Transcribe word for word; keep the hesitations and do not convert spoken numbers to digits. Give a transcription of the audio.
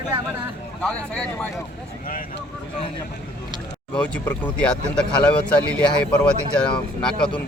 भाऊची प्रकृती अत्यंत खालावत चाललेली आहे. परवा त्यांच्या नाकातून.